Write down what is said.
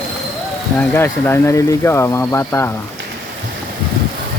Yan guys, ang dami naliligo oh, mga bata oh.